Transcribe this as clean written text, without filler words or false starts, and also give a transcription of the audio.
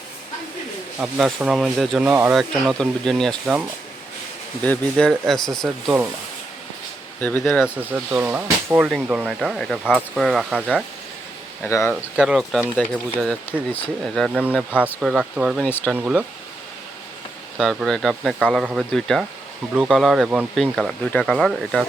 আপনার সোনামণিদের জন্য আরও একটা নতুন ভিডিও নিয়ে আসলাম, বেবিদের এসএসের দোলনা। বেবিদের এসএসের দোলনা, ফোল্ডিং দোলনা। এটা এটা ভাঁজ করে রাখা যায়। এটা ক্যাটালগটা আমি দেখে বোঝা যাচ্ছে দিচ্ছি। এটা এমনি ভাঁজ করে রাখতে পারবেন স্ট্যান্ডগুলো। তারপরে এটা আপনার কালার হবে দুইটা, ব্লু কালার এবং পিঙ্ক কালার, দুইটা কালার। এটা।